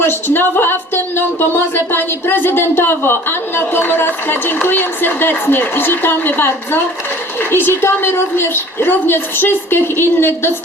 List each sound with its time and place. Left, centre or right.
0.3 s a woman's voice: left